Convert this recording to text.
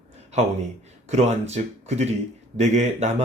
하오니 그러한즉 그들이 내게 남아.